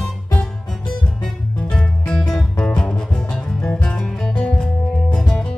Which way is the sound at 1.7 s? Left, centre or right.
Centre.